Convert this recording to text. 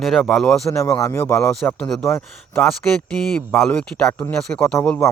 আপনারা ভালো আছেন এবং আমিও ভালো আছি আপনাদের দোয়ায়। তো আজকে একটি ভালো একটি ট্রাক্টর নিয়ে আজকে কথা বলবো।